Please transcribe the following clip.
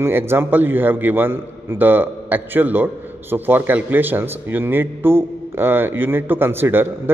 In example, you have given the actual load. So for calculations, you need to consider the